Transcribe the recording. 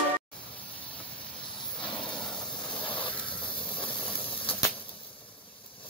(no speech)